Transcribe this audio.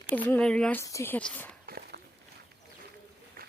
İzin verirlerse çekeriz.